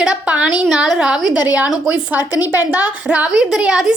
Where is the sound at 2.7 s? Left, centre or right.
Centre.